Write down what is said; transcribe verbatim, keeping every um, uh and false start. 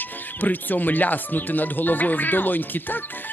При цьому ляснути над головою в долоньки так,